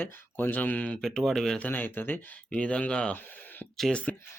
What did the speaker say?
కొంచెం పెట్టుబడి పెడితేనే అవుతుంది. ఈ విధంగా చేస్తే.